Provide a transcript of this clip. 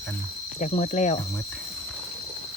กัน อยากหมดแล้ว อยากหมด